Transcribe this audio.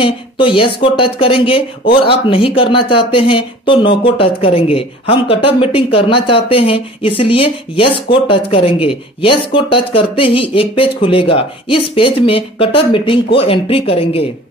तो यस को टच करेंगे और आप नहीं करना चाहते हैं तो नो को टच करेंगे। हम cut off meeting करना चाहते हैं इसलिए यस को टच करेंगे। यस को टच करते ही एक पेज खुलेगा। इस पेज में cut off meeting को एंट्री करेंगे।